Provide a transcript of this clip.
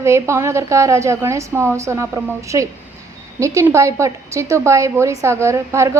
ભાવનગર કા રાજા ગણેશ મહોત્સવના પ્રમુખ શ્રી નીતિનભાઈ ભટ્ટ, જીતુભાઈ બોરીસાગર, ભાર્ગવ.